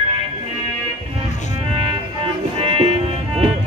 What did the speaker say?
(no speech)